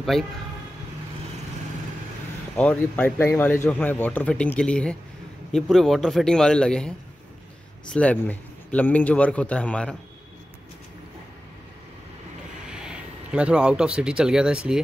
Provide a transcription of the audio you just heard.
Pipe. और ये pipeline वाले जो हमारे वाटर फिटिंग के लिए है, ये पूरे वाटर फिटिंग वाले लगे हैं स्लैब में, प्लम्बिंग जो वर्क होता है हमारा। मैं थोड़ा out of city चल गया था इसलिए।